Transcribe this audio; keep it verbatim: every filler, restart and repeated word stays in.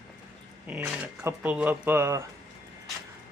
And a couple of uh,